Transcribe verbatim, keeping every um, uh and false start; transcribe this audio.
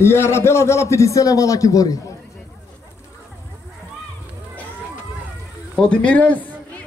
I Arabela dela pidisele vala kibori. Odimires.